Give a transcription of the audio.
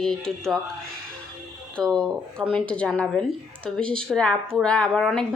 একটু টক, তো কমেন্টে জানাবেন। তো বিশেষ করে আপুরা আবার অনেক।